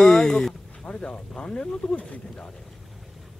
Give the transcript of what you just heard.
あれだ、元年のとこについてんだ、あれ。